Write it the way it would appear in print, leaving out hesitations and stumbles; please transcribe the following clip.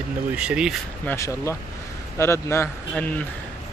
النبوي الشريف ما شاء الله. أردنا أن.